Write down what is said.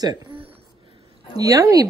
Sit. Yummy.